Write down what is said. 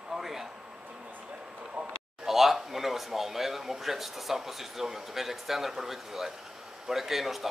Obrigado. Olá, meu nome é Simão Almeida. O meu projeto de estação consiste no desenvolvimento do range extender para veículos elétricos. Para quem não está